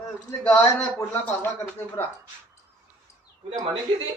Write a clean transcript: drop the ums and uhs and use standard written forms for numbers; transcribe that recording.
એટલે ગાય ને પોટલા પાછા કરતે પરા. તુને મને કીધી?